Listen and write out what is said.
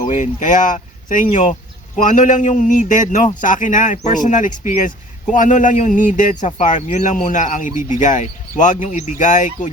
Gawin. Kaya sa inyo, kung ano lang yung needed, no? Sa akin na, personal experience, kung ano lang yung needed sa farm, yun lang muna ang ibibigay. Huwag niyong ibigay kung